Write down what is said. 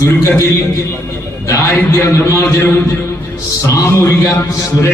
ചുരുക്കത്തിൽ ദാരിദ്ര്യ നിർമ്മാർജ്ജനവും സാമൂഹിക.